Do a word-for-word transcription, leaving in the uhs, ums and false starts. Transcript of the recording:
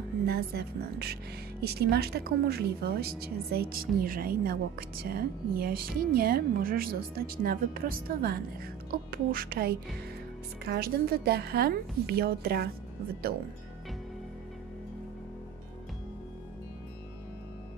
Na zewnątrz. Jeśli masz taką możliwość, zejdź niżej na łokcie. Jeśli nie, możesz zostać na wyprostowanych. Opuszczaj z każdym wydechem biodra w dół.